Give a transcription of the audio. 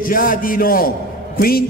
Già di no. Quindi.